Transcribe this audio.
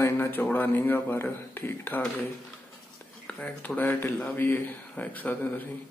اینا چوڑا نہیں گا، پر ٹھیک ٹھاک ہے۔ ٹریک تھوڑا جیہا ڈھلا وی ہے، ویکھ سکدے ہو تسیں۔